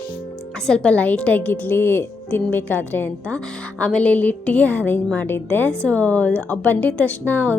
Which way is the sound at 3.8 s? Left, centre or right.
Centre.